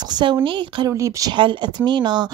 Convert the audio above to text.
سقساوني قالوا لي بشحال الاثمنه.